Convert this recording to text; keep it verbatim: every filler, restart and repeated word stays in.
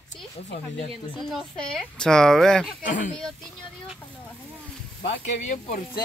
¿Sí? Es familiar tuyo. No sé. ¿Sabes? Porque el apellido Tiño, digo, para Va, qué bien por usted.